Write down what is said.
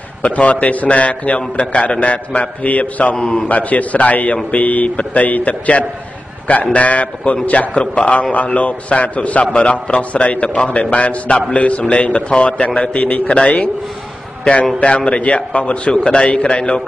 ពធទេសនាខ្ញុំព្រះករុណាអាត្មាភាពសូមអធិស្ឋានអំពីបតីទឹកចិត្តកណាប្រគុណចាស់គ្រប់ព្រះអង្គអស់លោកសាធុសប្បុរសប្រុសស្រីទាំងអស់ដែលបានស្ដាប់ឮសំឡេងពធទាំងនៅទីនេះក្តី ទាំងតាមរយៈប៉ុស្តិ៍វិទ្យុក្តី ក្រែងលោក។